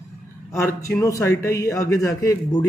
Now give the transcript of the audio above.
आर्चिनोसाइट है ये आगे जाके एक बॉडी।